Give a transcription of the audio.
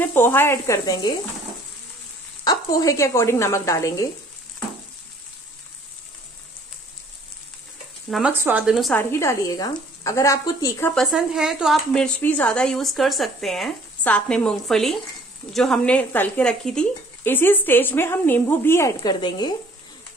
Poha add कर देंगे। अब पोहे के अकॉर्डिंग नमक डालेंगे। नमक स्वाद अनुसार ही डालिएगा। अगर आपको तीखा पसंद है तो आप मिर्च भी ज्यादा यूज कर सकते हैं। साथ में मूंगफली जो हमने तल के रखी थी, इसी स्टेज में हम नींबू भी ऐड कर देंगे।